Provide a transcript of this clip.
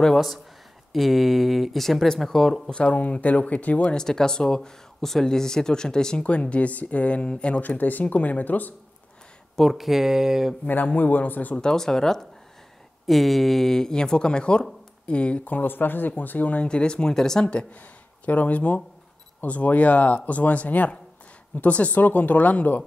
Pruebas y siempre es mejor usar un teleobjetivo. En este caso uso el 17-85 en 85 milímetros porque me da muy buenos resultados, la verdad, y enfoca mejor, y con los flashes se consigue un interés muy interesante que ahora mismo os voy a enseñar. Entonces, solo controlando.